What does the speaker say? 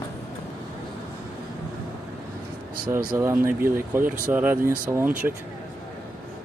Все в зелений білий колір, всередині салончик.